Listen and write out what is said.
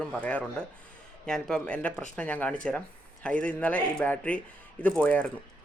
പറയാറുണ്ട്. ഞാനിപ്പം എന്റെ പ്രശ്നം ഞാൻ കാണിച്ചു തരാം. ഇത് ഇന്നലെ ഈ ബാറ്ററി ഇത് പോയായിരുന്നു.